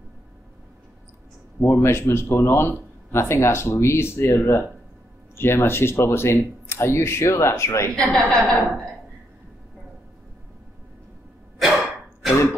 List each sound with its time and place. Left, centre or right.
1.6 s speech: left
7.9 s a woman's voice: centre
11.5 s throat clearing: centre